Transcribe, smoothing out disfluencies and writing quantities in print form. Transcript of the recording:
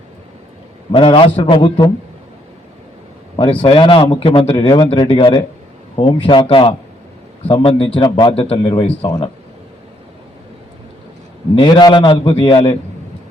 మన రాష్ట్ర ప్రభుత్వం మరి స్వయానా ముఖ్యమంత్రి రేవంత్ రెడ్డి గారే హోంశాఖ సంబంధించిన బాధ్యతలు నిర్వహిస్తూ ఉన్నారు. నేరాలను అదుపు తీయాలి.